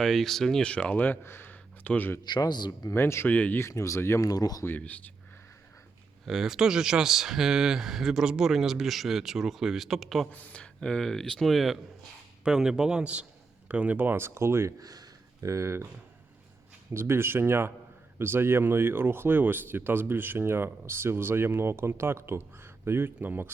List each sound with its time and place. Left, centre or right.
0.0 s speech: centre
0.6 s speech: centre
1.2 s a sound: left
2.9 s speech: left
3.2 s speech: left
3.6 s speech: left
4.2 s speech: left
4.8 s speech: left
6.2 s speech: centre
10.3 s speech: left; by 11.8 s centre
12.5 s speech: centre; by 14.7 s right
14.8 s a sound: right
16.9 s speech: right